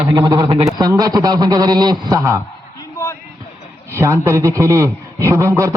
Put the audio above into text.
संख्येमध्ये संघाची धावसंख्या झालेली आहे 6. शांत रीती खेळी शुभम करतो.